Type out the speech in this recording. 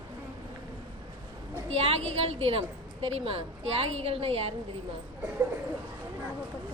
தியாகிகள் தினம் தெரியுமா? தியாகிகள்னா யாருன்னு தெரியுமா?